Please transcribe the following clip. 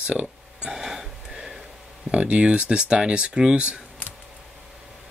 So I would use these tiny screws.